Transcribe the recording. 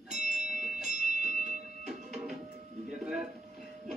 You get that?